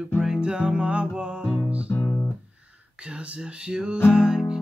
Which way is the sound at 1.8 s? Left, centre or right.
Left.